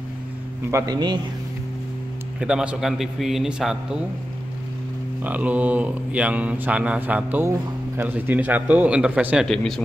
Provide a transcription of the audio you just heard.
4 ini kita masukkan TV ini satu, lalu yang sana satu, LCD ini satu, interface-nya HDMI semua.